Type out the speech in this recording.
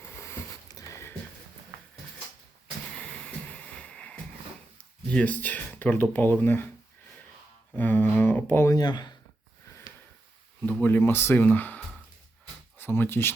Є твердопаливне опалення, доволі масивна самотічна.